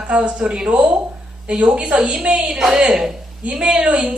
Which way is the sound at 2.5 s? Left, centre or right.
Centre.